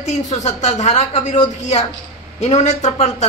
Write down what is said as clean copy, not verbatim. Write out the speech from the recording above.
370 धारा का विरोध किया, इन्होंने 53